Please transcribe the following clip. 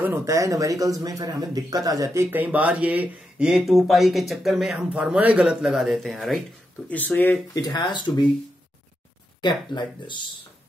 होता है न्यूमेरिकल्स में, फिर हमें दिक्कत आ जाती है कई बार, ये 2 पाई के चक्कर में हम फार्मूला ही गलत लगा देते हैं, राइट। तो इसलिए it has to be kept like this.